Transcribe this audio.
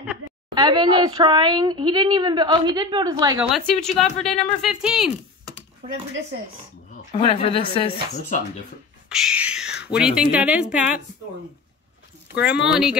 Evan is trying. He didn't even build. Oh, he did build his Lego. Let's see what you got for day number 15. Whatever this is. Wow. Whatever this is. That's something different. What do you think that is, Pat? Grandma, any